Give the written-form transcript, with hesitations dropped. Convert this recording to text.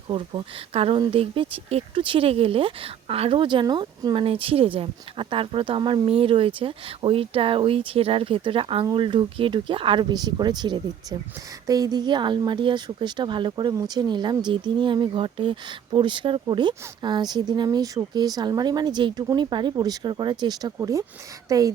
করব। কারণ দেখবে একটু ছিঁড়ে গেলে আরও যেন মানে ছিঁড়ে যায়। আর তারপরে তো আমার মেয়ে রয়েছে, ওই ছেঁড়ার ভেতরে আঙুল ঢুকিয়ে ঢুকিয়ে আরও বেশি করে ছিঁড়ে দিচ্ছে। তো এইদিকে আলমারি আর শোকেসটা ভালো করে মুছে নিলাম। যেদিনই আমি ঘরটে পরিষ্কার করি সেদিন আমি শোকেস আলমারি মানে যেইটুকুনি পারি পরিষ্কার করার চেষ্টা করি। তাই।